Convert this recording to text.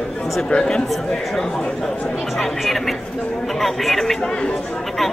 Is it broken?